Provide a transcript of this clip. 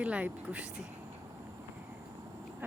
Live করছি।